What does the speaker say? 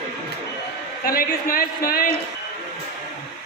Sir, like smile, smile.